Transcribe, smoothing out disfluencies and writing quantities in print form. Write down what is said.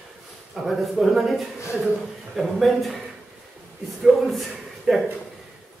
Aber das wollen wir nicht. Also der Moment ist für uns der